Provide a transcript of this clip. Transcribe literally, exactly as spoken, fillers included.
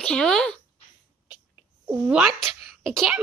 Camera? What? The camera?